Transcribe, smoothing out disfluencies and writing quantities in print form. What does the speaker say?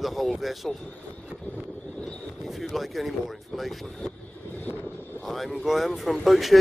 The whole vessel. If you'd like any more information, I'm Graham from Boatshed